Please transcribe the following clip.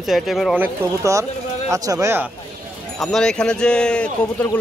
আইটেমের অনেক কবুতর। আচ্ছা ভাইয়া, আপনার এখানে যে কবুতরগুলো।